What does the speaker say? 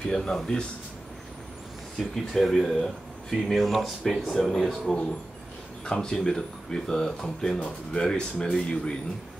PM now, this Silky Terrier, female, not spayed, 7 years old, comes in with a complaint of very smelly urine.